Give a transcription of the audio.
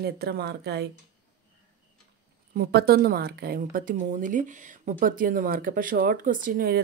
എത്ര മാർക്കായി? 31 മാർക്കായി. 33-ൽ 31 മാർക്ക്. അപ്പോൾ short question.